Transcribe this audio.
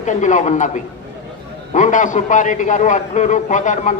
ముందంజలో ఉన్నవి. గుండా సుబ్బారెడ్డి గారు, అట్లూరు, కోదాడ మండలం.